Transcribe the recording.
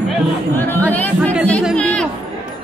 Aquel es en vivo.